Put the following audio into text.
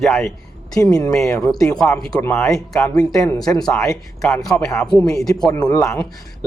ใหญ่ที่หมิ่นเหม่หรือตีความผิดกฎหมาย การวิ่งเต้นเส้นสาย การเข้าไปหาผู้มีอิทธิพลหนุนหลัง